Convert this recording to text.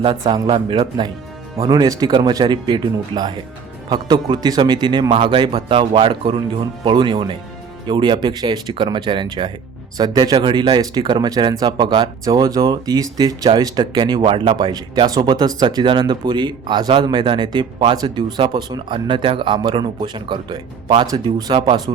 चांगला मिळत नाही म्हणून ST कर्मचारी पेटून उठला आहे. फक्त कृती समितीने महागाई भत्ता वाढ करून घेऊन पळून येऊ नये एवढी अपेक्षा ST कर्मचाऱ्यांची आहे. सध्याच्या घडीला ST कर्मचाऱ्यांचा पगार जवळजवळ 30 ते 40% वाढला पाहिजे. त्यासोबतच सच्चिदानंदपुरी आझाद मैदान येथे 5 दिवसापासून अन्नत्याग आमरण उपोषण करतोय. 5 दिवसापासून.